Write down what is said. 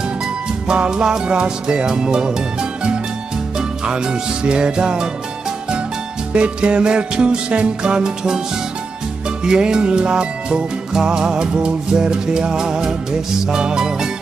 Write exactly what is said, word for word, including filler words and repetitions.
Palabras de amor, ansiedad de tener tus encantos y en la boca volverte a besar.